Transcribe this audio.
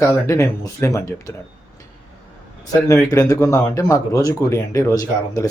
కాదండి, నేను ముస్లిం అని చెప్తున్నాడు. సరే, నువ్వు ఇక్కడ ఎందుకున్నావంటే మాకు రోజు కూలీ అండి, రోజుకి 600.